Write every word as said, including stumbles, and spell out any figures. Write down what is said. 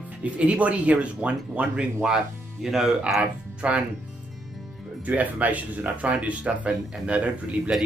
If anybody here is one, wondering why, you know, I try and do affirmations and I try and do stuff and, and they don't really bloody